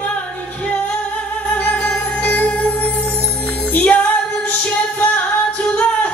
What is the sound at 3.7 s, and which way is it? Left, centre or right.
Music, left.